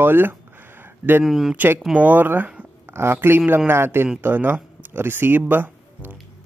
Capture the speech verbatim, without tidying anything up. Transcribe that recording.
Then check more. Uh, claim lang natin to, no? Receive.